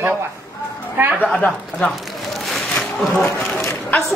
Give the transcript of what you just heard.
La wa. A da, a da, a da. A.